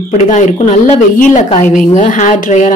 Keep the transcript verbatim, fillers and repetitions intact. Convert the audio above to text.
இப்படி தான் இருக்கும். நல்லா வெயிலில் காய வைங்க. Hair dryer.